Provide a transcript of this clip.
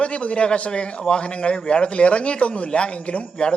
നിരവധി ബഹിരാകാശ വാഹനങ്ങൾ വ്യാഴത്തിൽ ഇറങ്ങിയിട്ടൊന്നുമില്ല, എങ്കിലും വ്യാഴ.